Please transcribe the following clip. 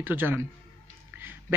জানান।